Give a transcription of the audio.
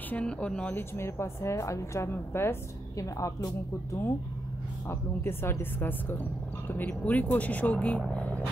और नॉलेज मेरे पास है। I will try my best कि मैं आप लोगों को दूँ, आप लोगों के साथ डिस्कस करूँ। तो मेरी पूरी कोशिश होगी।